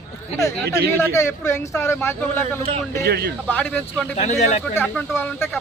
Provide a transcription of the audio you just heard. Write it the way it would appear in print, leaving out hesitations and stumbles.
అంటే మీలాగా ఎప్పుడు యంగ్ స్టార్ మహేష్ బాబు లాగా లుక్ ఉండి బాడీ పెంచుకోండి, బిల్డింగ్ పెంచుకుంటే అటువంటి వాళ్ళు ఉంటే.